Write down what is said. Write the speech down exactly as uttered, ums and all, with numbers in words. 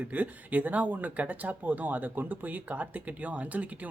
எதனா ஒண்ணு கிடைச்சா போதும், அதை கொண்டு போய் கார்த்திக்கிட்டையும் அஞ்சலிக்கிட்டையும்.